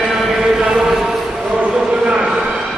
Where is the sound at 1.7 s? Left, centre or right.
Right.